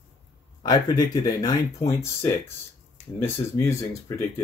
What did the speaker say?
I predicted a 9.6, and Mrs. Musings predicted